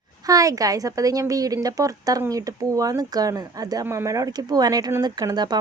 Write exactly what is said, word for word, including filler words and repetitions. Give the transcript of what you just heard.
Hi guys, അപ്പോൾ ഞാൻ വീടിന്റെ പുറത്തിറങ്ങിയിട്ട് പോവാൻ നിൽക്കുകയാണ്. അത് അമ്മാമ്മയുടെ അവിടേക്ക് പോകാനായിട്ടാണ് നിൽക്കണത്. അപ്പോൾ.